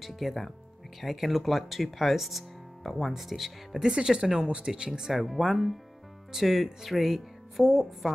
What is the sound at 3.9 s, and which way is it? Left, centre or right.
Speech, right.